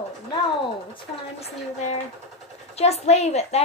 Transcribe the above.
No, it's fine. Just leave it there. Just leave it there.